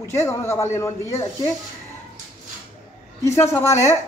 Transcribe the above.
पूछे, दोनों सवाल इन्होंने दिए अच्छे। तीसरा सवाल है।